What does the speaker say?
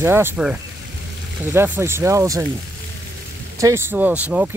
Jasper, because it definitely smells and tastes a little smoky.